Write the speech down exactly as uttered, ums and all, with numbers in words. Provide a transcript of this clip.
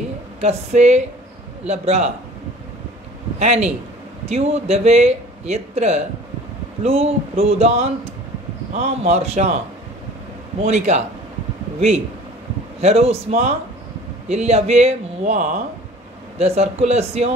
Casser le bras. Annie, tu devais être plus prudente en marchant. Monica, oui. Heureusement, il y avait moins de circulation.